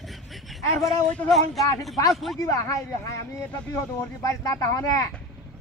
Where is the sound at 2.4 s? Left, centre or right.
Left.